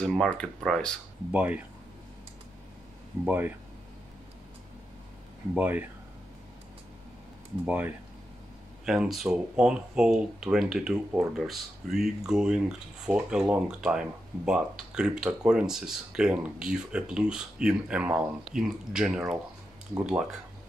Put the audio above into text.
The market price. Buy, buy, buy, buy, and so on, all 22 orders. We going for a long time, but cryptocurrencies can give a plus in amount in general. Good luck.